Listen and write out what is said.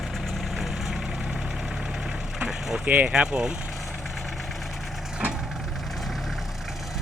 โอเคครับผม